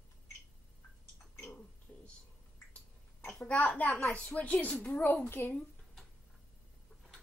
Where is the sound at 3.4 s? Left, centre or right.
Left.